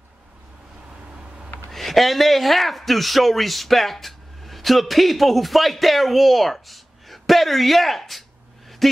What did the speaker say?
And they have to show respect to the people who fight their wars. Better yet,